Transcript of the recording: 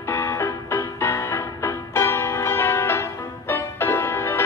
(no speech)